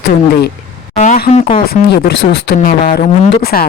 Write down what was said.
వివాహం కోసం ఎదురు చూస్తున్న వారు ముందుకు.